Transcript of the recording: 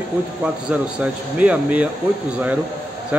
8407-6680, certo?